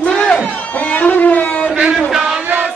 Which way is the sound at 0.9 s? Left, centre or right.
Left.